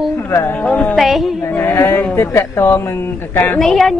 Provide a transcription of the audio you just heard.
បាទ អូនទេ ហ្នឹងហើយ ទៀតតកតងនឹងការ នេះ។